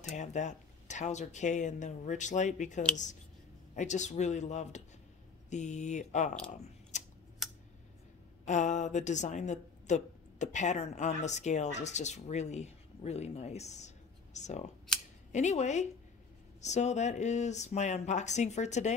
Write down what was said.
To have that Towser K in the Richlite, because I just really loved the design, that the pattern on the scales is just really, really nice. So anyway, so that is my unboxing for today.